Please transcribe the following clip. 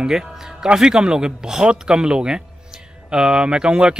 होंगे, काफ़ी कम लोग हैं, बहुत कम लोग हैं। मैं कहूँगा।